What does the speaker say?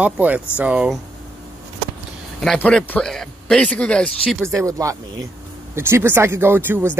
Up with, so. And I put it basically as cheap as they would let me. The cheapest I could go to was